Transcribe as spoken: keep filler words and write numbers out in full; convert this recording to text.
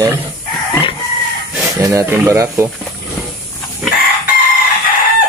Yan. Yan natin barako.